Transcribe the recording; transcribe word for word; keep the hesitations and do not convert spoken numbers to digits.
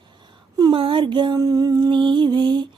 మార్గం నీవే.